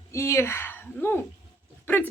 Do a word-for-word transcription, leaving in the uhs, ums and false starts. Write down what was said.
І, ну, в принципі,